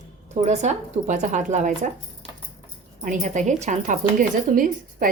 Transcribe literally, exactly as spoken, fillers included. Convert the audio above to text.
थोडासा तुपाचा हात लावायचा आणि आता हे छान थापून घ्यायचं. तुम्ही.